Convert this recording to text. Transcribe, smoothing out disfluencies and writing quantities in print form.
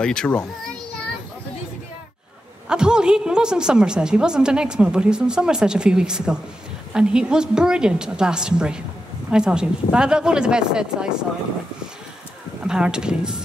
Later on. And Paul Heaton was in Somerset. He wasn't in Exmoor, but he was in Somerset a few weeks ago. And he was brilliant at Glastonbury. I thought he was one of the best sets I saw anyway. I'm hard to please.